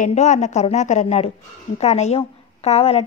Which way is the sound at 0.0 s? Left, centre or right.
Left.